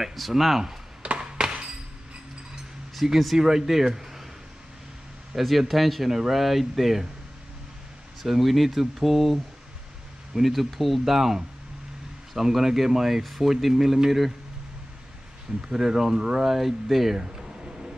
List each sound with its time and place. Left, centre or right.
0.0 s speech: centre
1.0 s a sound: right
2.9 s speech: centre
5.4 s speech: centre
8.2 s speech: centre
15.6 s speech: centre